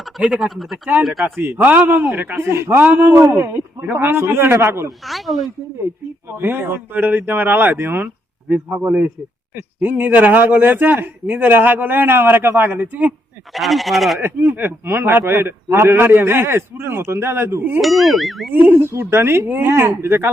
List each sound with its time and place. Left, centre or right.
0.2 s speech: centre
1.4 s a man's voice: right
3.2 s a man's voice: right
5.0 s speech: centre
6.4 s a man's voice: right
13.5 s speech: centre
14.2 s a man's voice: right
17.7 s speech: centre
18.5 s a man's voice: right
18.9 s a man's voice: right